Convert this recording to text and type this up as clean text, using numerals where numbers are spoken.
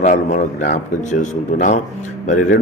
మనం జ్ఞాపకం చేసుకుంటున్నాం. మరి.